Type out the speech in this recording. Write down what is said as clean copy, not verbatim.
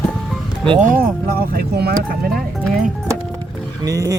นี่ โอ้เราเอาไขควงมาขันไม่ได้นี่ไง นี่